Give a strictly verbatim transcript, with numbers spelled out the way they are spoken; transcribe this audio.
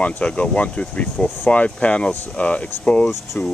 So I got one, two, three, four, five panels uh, exposed to.